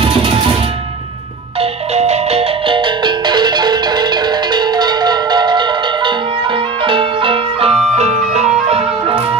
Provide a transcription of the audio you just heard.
(no speech)